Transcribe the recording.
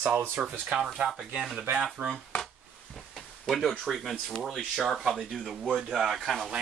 Solid surface countertop again in the bathroom. Window treatment's really sharp, how they do the wood kind of.